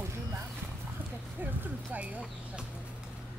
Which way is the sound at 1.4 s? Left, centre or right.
Right.